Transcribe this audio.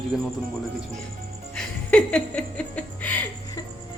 যুগে নতুন বলে কিছু নেই।